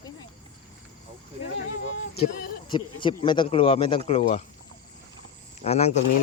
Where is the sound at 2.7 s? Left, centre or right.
Centre.